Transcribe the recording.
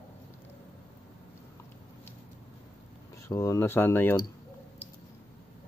So, nasaan na yon?